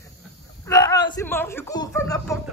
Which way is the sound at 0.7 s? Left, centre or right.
Centre.